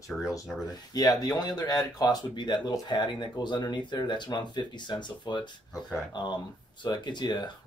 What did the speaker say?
Materials and everything? Yeah, the only other added cost would be that little padding that goes underneath there. That's around 50 cents a foot. Okay. So that gets you